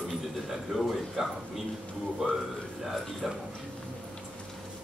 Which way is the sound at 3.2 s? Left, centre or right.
Right.